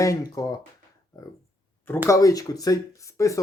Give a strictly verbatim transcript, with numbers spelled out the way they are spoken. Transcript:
Рукавичку, цей список.